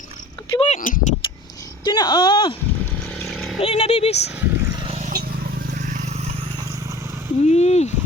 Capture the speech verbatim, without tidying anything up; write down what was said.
Kupi boy. Ito na oh. Ayun na, babies. Mm.